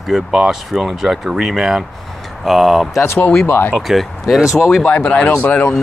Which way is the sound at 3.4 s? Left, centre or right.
Left.